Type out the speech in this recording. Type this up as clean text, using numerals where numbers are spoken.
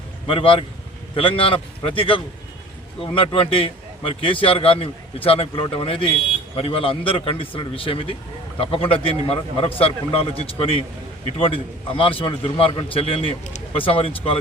మరి వారి తెలంగాణ ప్రతీక ఉన్నటువంటి మరి కేసీఆర్ గారిని విచారణకు పిలవటం అనేది మరి ఇవాళ అందరూ ఖండిస్తున్న విషయం ఇది. తప్పకుండా దీన్ని మరొకసారి పునరాలోచించుకొని ఇటువంటి అమానుషమైన దుర్మార్గం చర్యల్ని ఉపసంహరించుకోవాలి.